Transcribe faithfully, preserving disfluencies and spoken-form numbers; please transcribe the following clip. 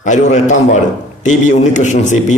Aroor എട്ടാം ward T B Unnikrishnan C P.